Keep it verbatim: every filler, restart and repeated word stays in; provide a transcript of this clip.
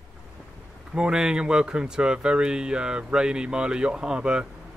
Good morning and welcome to a very uh, rainy Mylor Yacht Harbour.